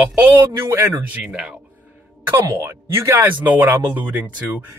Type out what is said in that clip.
A whole new energy now. Come on. You guys know what I'm alluding to.